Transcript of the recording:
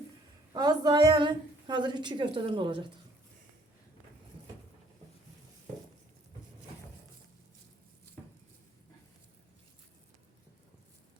Az daha yani hazır çiğ köfteden de olacaktı.